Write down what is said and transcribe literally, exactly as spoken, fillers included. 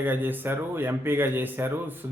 చేశారు, ఎంపీగా చేశారు.